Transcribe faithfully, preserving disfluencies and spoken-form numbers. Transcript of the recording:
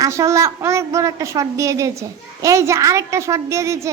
আসলে অনেক বড় একটা শট দিয়ে দিয়েছে। এই যে আরেকটা শট দিয়ে দিয়েছে।